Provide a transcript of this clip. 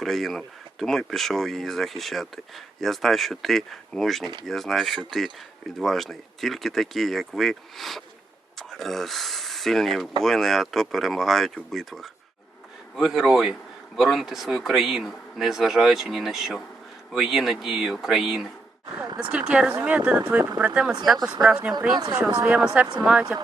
Країну, тому й пішов її захищати. Я знаю, що ти мужній, я знаю, що ти відважний. Тільки такі, як ви, сильні воїни АТО перемагають у битвах. Ви герої, бороните свою країну, незважаючи ні на що. Ви є надією України. Наскільки я розумію, ти та твої побратими — це також справжні українці, що у своєму серці мають як